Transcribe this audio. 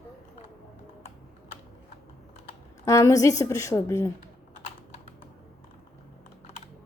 А, ми звідси прийшли, блін.